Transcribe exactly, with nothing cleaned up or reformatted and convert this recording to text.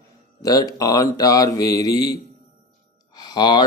That ant are very hard.